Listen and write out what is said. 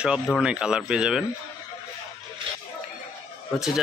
সব ধরনের কালার পেয়ে যাবেন। হচ্ছে।